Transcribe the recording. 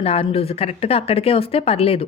Arm loose కరెక్ట్గా అక్కడికే వస్తే పర్లేదు.